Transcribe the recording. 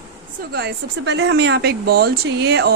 So guys, सबसे पहले हमें यहाँ पे एक बॉल चाहिए।